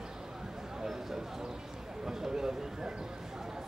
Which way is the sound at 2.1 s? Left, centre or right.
Centre.